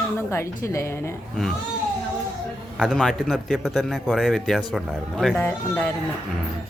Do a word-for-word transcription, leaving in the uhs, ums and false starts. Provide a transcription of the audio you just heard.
ഒന്നും കഴിച്ചില്ല ഞാൻ. ഉം. അത് മാറ്റി നിർത്തിയപ്പോൾ തന്നെ കുറേ വ്യത്യാസം ഉണ്ടായിരുന്നു അല്ലേ? ഉണ്ടായിരുന്നു. ഉം.